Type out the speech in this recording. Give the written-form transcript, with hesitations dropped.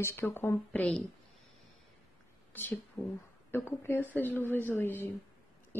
Que eu comprei. Tipo, eu comprei essas luvas hoje.